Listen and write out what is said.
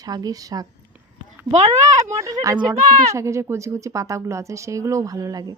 শাকের শাক। বড় আর মটরশুঁটি শাকের যে কচি কচি পাতাগুলো আছে সেগুলোও ভালো লাগে।